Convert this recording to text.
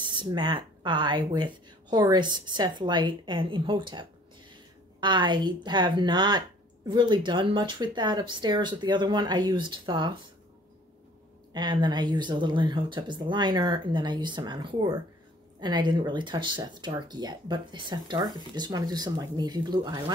Matte eye with Horus, Seth Light, and Imhotep. I have not really done much with that upstairs with the other one. I used Thoth, and then I used a little Imhotep as the liner, and then I used some Anhur, and I didn't really touch Seth Dark yet. But Seth Dark, if you just want to do some like navy blue eyeliner.